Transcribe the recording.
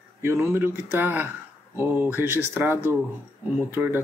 E o número que está registrado o motor da